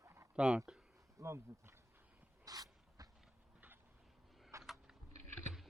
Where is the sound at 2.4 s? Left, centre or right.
Right.